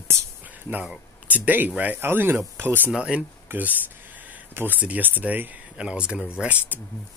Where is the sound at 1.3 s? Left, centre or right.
Right.